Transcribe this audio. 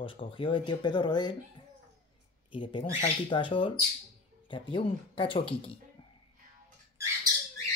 Pues cogió el tío Pedro Rodel y le pegó un saltito al sol y le pilló un cacho kiki.